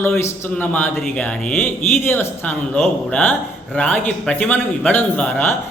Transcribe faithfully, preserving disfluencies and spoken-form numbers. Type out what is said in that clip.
ఇస్తున్న మాదిరిగానే ఈ దేవస్థానంలో కూడా రాగి ప్రతిమను ఇవ్వడం ద్వారా.